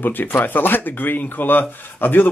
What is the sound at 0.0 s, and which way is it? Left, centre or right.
Speech, left.